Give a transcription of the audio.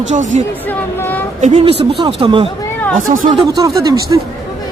Bulacağız diye. İnşallah. Emin misin bu tarafta mı? Herhalde. Asansörde bu tarafta demiştin.